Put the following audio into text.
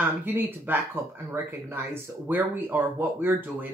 You need to back up and recognize where we are, what we're doing.